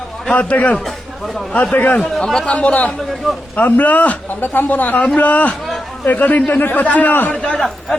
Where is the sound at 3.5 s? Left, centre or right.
Left.